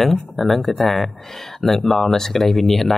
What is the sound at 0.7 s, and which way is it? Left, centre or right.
Speech, left.